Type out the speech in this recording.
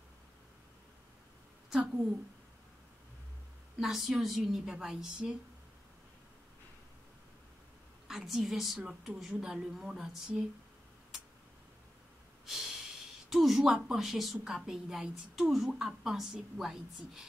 Tankou Nasyonzini, pèp ayisyen, ak divès lòt toujou dan le mond antye, toujou ap panche sou ka peyi Dayiti, toujou ap panse pou Ayiti.